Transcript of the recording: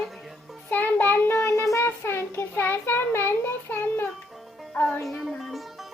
Sen benimle oynamazsan küsersen ben de seninle oynamam.